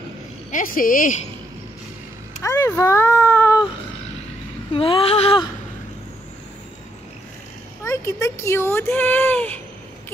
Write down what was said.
ऐसे। अरे वाह वाह, ओए कितना क्यूट है।